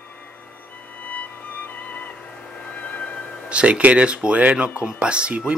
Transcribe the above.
Sé que eres bueno, compasivo y